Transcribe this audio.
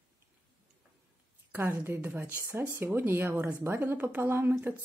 Каждые 2 часа. Сегодня я его разбавила пополам, этот